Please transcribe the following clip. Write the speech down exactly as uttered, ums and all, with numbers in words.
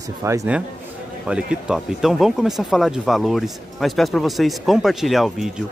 Você faz, né? Olha que top. Então vamos começar a falar de valores, mas peço para vocês compartilhar o vídeo.